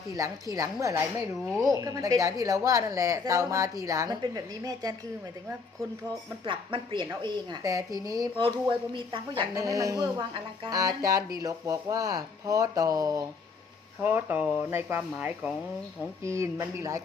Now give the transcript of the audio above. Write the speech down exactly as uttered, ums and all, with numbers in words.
ทีหลังทีหลังเมื่อไหร่ไม่รู้ ก็มันเป็น แต่อย่างที่เราว่านั่นแหละเต่ามาทีหลัง มันเป็นแบบนี้แม่อาจารย์คือหมายถึงว่าคนพอมันปรับมันเปลี่ยนเอาเองอ่ะ แต่ทีนี้ พอรวยพอมีตังค์ก็อยากทำให้มันเวอร์วังอลังการ อาจารย์ดีหลกบอกว่าพ่อต่อพ่อต่อในความหมายของของจีนมันมีหลาย